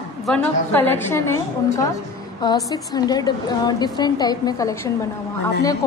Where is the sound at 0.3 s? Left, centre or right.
Centre.